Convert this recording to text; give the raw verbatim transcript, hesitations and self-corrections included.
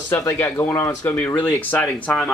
Stuff they got going on. It's going to be a really exciting time.